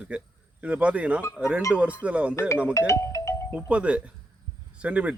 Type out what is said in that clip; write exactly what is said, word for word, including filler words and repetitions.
இருக்குது. இது பார்த்தீங்கன்னா ரெண்டு வருஷத்தில் வந்து நமக்கு முப்பது சென்டிமீட்டர்.